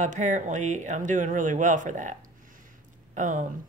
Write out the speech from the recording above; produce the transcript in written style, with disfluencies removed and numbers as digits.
Apparently, I'm doing really well for that.